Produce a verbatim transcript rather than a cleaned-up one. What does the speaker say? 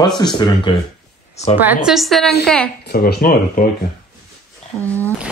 Pats išsirinkai? Sako, Pats išsirinkai? Sako, aš noriu tokį. Mm.